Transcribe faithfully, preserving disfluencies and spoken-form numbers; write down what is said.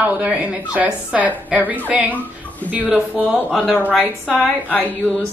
Powder, and it just set everything beautiful. On the right side, I used